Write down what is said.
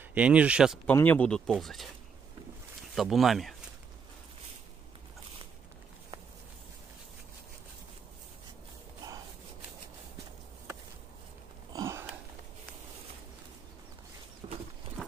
И они же сейчас по мне будут ползать. Табунами.